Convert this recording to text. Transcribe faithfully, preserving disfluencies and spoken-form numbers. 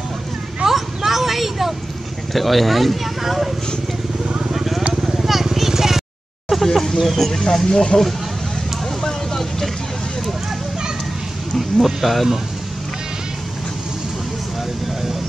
អូមកអីទៅ ធ្វើអុយហែង មក ខាងមក មុតតើនោះ។